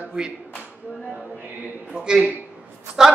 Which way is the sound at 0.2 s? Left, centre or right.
Centre.